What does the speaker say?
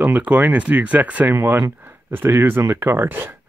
On the coin is the exact same one as they use on the card.